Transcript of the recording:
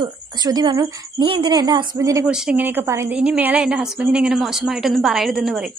ശ്രുതി പറഞ്ഞു, നീ എന്തിനാ എന്റെ ഹസ്ബൻഡിനെ കുറിച്ചിട്ട് ഇങ്ങനെയൊക്കെ പറയുന്നത്? ഇനി മേലെ എന്റെ ഹസ്ബൻഡിനെ ഇങ്ങനെ മോശമായിട്ടൊന്നും പറയരുതെന്ന് പറയും.